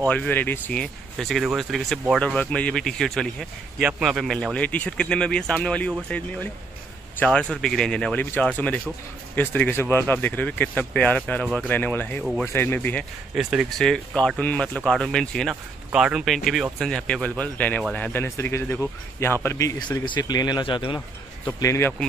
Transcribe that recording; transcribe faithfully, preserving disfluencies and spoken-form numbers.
और भी वैरायटीज़ चाहिए, जैसे कि देखो इस तरीके से बॉर्डर वर्क में ये भी टी शर्ट वाली है, ये आपको यहाँ पे मिलने वाली है। टी शर्ट कितने में भी है सामने वाली ओवर साइज में वाली? चार सौ रुपये की रेंज रहने वाली भी। चार सौ में देखो इस तरीके से वर्क आप देख रहे हो कितना प्यारा प्यारा वर्क रहने वाला है। ओवर साइज में भी है। इस तरीके से कार्टून, मतलब कार्टून प्रिंट चाहिए ना, तो कार्टून प्रिंट के भी ऑप्शन यहाँ पे अवेलेबल रहने वाला है। Then इस तरीके से देखो यहाँ पर भी इस तरीके से प्लेन लेना चाहते हो ना तो प्लेन भी आपको।